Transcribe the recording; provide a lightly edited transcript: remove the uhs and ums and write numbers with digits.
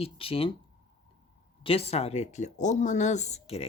için cesaretli olmanız gerek.